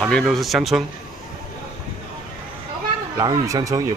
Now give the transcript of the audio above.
旁边都是乡村，兰屿乡村也。